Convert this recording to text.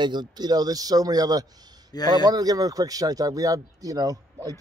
You know, there's so many other. But I wanted to give him a quick shout out. We had, you know,